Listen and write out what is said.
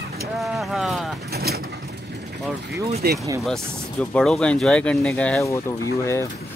और व्यू देखें बस, जो बड़ों का एंजॉय करने का है वो तो व्यू है।